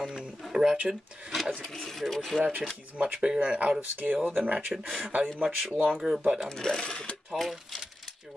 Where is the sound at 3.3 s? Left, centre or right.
Right.